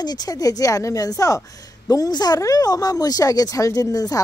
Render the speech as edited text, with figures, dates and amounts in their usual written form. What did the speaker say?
채 되지 않으면서 농사를 어마무시하게 잘 짓는 사람.